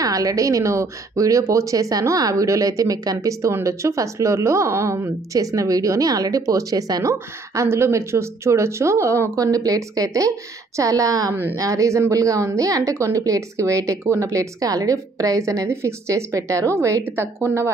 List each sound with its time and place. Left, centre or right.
0.0 s a woman's voice: right
15.7 s speech: right
17.0 s a woman's voice: right